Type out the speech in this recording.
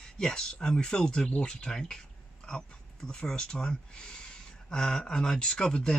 Yes, and we filled the water tank up for the first time, and I discovered then